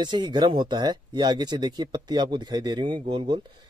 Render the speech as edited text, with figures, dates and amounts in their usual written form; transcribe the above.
जैसे ही गर्म होता है, ये आगे से देखिए पत्ती आपको दिखाई दे रही होंगी गोल गोल।